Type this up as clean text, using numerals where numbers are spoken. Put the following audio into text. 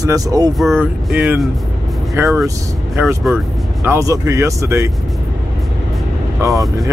And that's over in Harrisburg. And I was up here yesterday in